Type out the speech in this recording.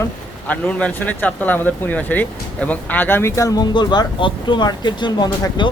আর নূর ম্যানশনের চারতলা আমাদের পূর্ণিমা শাড়ি। এবং আগামীকাল মঙ্গলবার অত্র মার্কেট জোন বন্ধ থাকলেও।